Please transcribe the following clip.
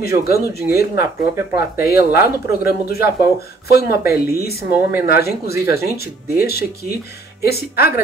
Jogando dinheiro na própria plateia lá no programa do Japão. Foi uma belíssima homenagem, inclusive a gente deixa aqui esse